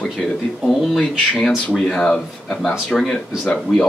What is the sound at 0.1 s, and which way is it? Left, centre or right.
Speech, centre.